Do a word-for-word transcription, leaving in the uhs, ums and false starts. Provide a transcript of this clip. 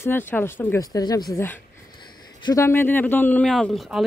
Çalıştım, göstereceğim size. Şuradan Medine bir dondurmayı aldım.